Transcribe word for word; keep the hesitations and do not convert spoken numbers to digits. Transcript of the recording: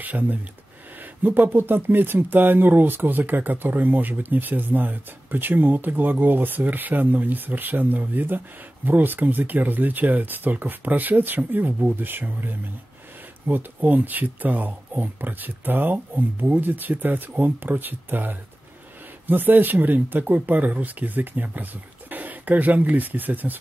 Совершенный вид. Ну, попутно отметим тайну русского языка, которую, может быть, не все знают. Почему-то глаголы совершенного и несовершенного вида в русском языке различаются только в прошедшем и в будущем времени. Вот он читал, он прочитал, он будет читать, он прочитает. В настоящем времени такой пары русский язык не образует. Как же английский с этим?